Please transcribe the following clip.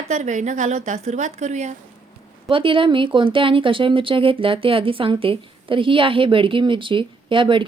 तर वेळ न घालवता सुरुवात करूया. सुरुवातीला मी कोणत्या आणि कशा मिरच्या घेतल्या ते आधी सांगते. तर ही आहे बेडगी मिरची. या बेडगी.